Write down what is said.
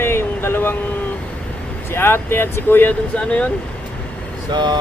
Yung dalawang si ate at si kuya dun sa ano yun? Sa